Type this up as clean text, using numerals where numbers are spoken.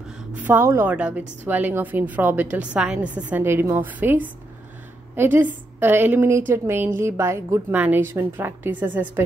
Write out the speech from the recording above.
Foul odor with swelling of infraorbital sinuses and edema of face. It is eliminated mainly by good management practices, especially.